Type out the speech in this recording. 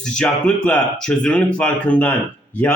Sıcaklıkla çözünürlük farkından.